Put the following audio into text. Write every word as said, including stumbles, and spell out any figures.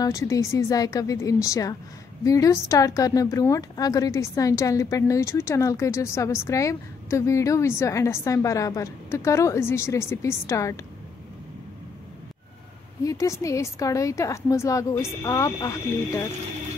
नाव छु देसी जायका with Insha. Video start करने ब्रोंट अगर तुम सानि चैनल पे नई छो, चैनल करियो सब्सक्राइब तो वीडियो वुचजो एंडस ताम बराबर। तो करो अजिच रेसिपी स्टार्ट। ये नी अस कड़ाई तो अत मज लागो अस आब अख लीटर।